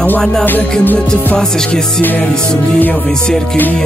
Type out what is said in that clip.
Não há nada que me te faça esquecer. E se um dia eu vencer, queria.